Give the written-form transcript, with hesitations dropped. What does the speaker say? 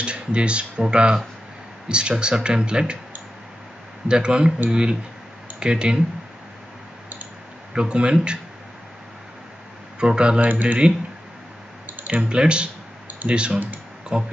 This ProtaStructure template, that one we will get in document, Prota library, templates, this one, copy.